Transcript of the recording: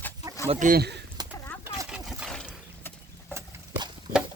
બાકી.